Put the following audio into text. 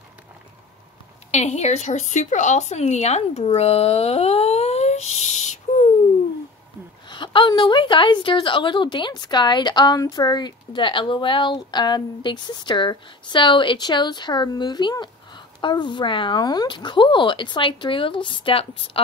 And here's her super awesome neon brush. Woo. Oh, no way, guys. There's a little dance guide for the LOL Big Sister. So it shows her moving around. Cool. It's like three little steps.